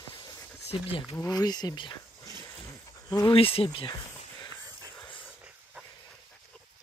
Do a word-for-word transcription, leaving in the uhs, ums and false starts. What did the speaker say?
C'est bien, oui, c'est bien. Oui, c'est bien.